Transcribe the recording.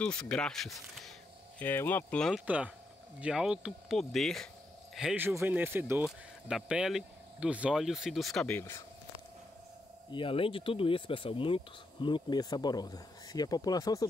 Graxos. É uma planta de alto poder rejuvenescedor da pele, dos olhos e dos cabelos. E além de tudo isso, pessoal, muito, muito mesmo saborosa. Se a população